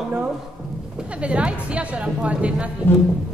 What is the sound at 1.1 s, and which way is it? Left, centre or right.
A woman's voice, centre.